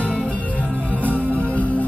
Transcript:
(no speech)